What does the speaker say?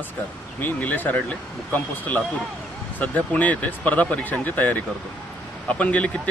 नमस्कार, मी निलेश आरडले, मुक्काम पोस्ट लातूर, सध्या पुणे येथे स्पर्धा परीक्षांची तयारी करतो. आपण गेली कित्येक